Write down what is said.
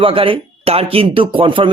আকারে, তার কিন্তু কনফার্মেশন।